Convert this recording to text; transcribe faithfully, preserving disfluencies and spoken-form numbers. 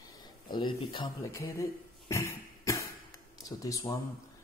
A little bit complicated. So this one.